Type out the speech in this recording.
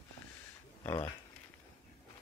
Olha lá.